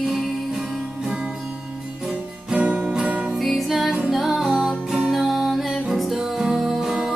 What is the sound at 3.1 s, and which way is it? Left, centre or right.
Music, right.